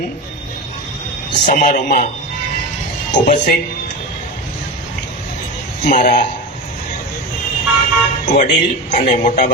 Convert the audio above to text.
સમારોહમાં ઉપસ્થિત મારા વડીલ અને મોટા.